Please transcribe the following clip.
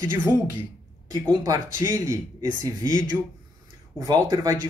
Que divulgue, que compartilhe esse vídeo. O Walter vai